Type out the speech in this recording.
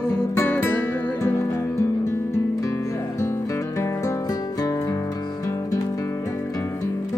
Better.